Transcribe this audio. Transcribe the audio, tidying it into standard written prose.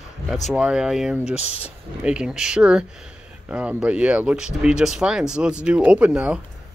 That's why I am just making sure. But yeah, it looks to be just fine. So let's do open now.